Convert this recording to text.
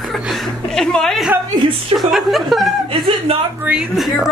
Am I having a stroke? Is it not green? You're